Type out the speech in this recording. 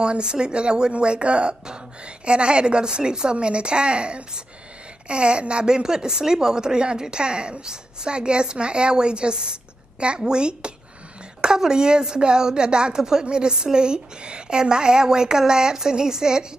Going to sleep that I wouldn't wake up. And I had to go to sleep so many times. And I've been put to sleep over 300 times. So I guess my airway just got weak. A couple of years ago, the doctor put me to sleep and my airway collapsed, and he said,